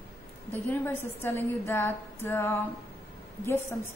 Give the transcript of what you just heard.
The universe is telling you that give some